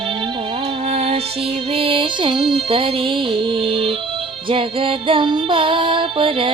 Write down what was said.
ಶಿವೆ Shankari Jagadamba.